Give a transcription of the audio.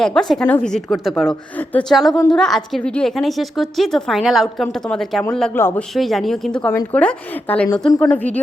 একবার সেখানেও ভিজিট করতে পারো। তো চলো বন্ধুরা, আজকের ভিডিও এখানেই শেষ করছি। তো ফাইনাল আউটকামটা তোমাদের কেমন লাগলো অবশ্যই জানিও কিন্তু কমেন্ট করে। তাহলে নতুন কোনো ভিডিও।